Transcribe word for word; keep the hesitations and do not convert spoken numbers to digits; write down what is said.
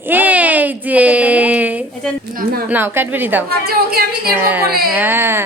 এই যে নাও ক্যাডবেরি দাও। হ্যাঁ হ্যাঁ।